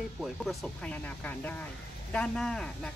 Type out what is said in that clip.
ป่วยผู้ประสบภัยนานาการได้ ด้านหน้านะ